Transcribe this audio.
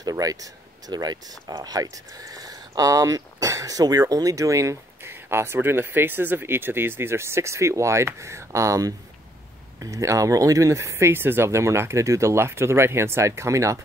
To the right height. So we are only doing, so we're doing the faces of each of these. These are 6 feet wide. We're only doing the faces of them. We're not going to do the left or the right hand side coming up.